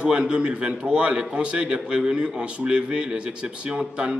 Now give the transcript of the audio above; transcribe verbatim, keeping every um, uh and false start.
Juin deux mille vingt-trois, les conseils des prévenus ont soulevé les exceptions tendant.